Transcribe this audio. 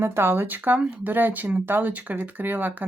Наталочка. До речі, Наталочка відкрила